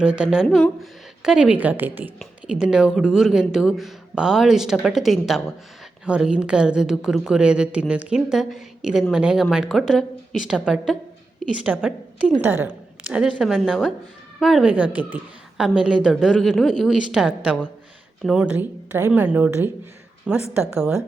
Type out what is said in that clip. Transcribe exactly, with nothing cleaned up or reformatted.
ತನಕ ಕರಿಬೇಕಾಕೈತಿ. ಇದನ್ನು ಹುಡುಗರಿಗಂತೂ ಭಾಳ ಇಷ್ಟಪಟ್ಟು ತಿಂತಾವೆ. ಹೊರಗಿನ ಕರ್ದದ್ದು ಕುರ್ಕುರೆ ಅದು ತಿನ್ನೋದಕ್ಕಿಂತ ಇದನ್ನು ಮನ್ಯಾಗ ಮಾಡಿಕೊಟ್ರೆ ಇಷ್ಟಪಟ್ಟು ಇಷ್ಟಪಟ್ಟು ತಿಂತಾರೆ. ಅದ್ರ ಸಂಬಂಧ ನಾವು ಮಾಡಬೇಕಾಕೈತಿ. ಆಮೇಲೆ ದೊಡ್ಡವ್ರಿಗೂ ಇವು ಇಷ್ಟ ಆಗ್ತಾವೆ. ನೋಡಿರಿ, ಟ್ರೈ ಮಾಡಿ ನೋಡಿರಿ, ಮಸ್ತ್ ಆಕ್ಕವ.